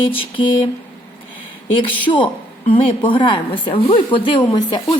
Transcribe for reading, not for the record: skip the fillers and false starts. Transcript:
Якщо ми пограємося в гру і подивимося ось.